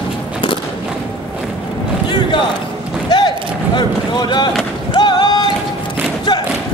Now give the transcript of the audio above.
New guards, in open order, right, check.